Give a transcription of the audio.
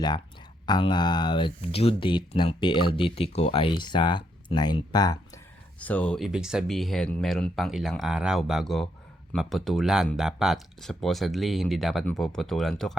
Ang due date ng PLDT ko ay sa 9 pa. So, ibig sabihin, meron pang ilang araw bago maputulan. Dapat, supposedly, hindi dapat mapuputulan to.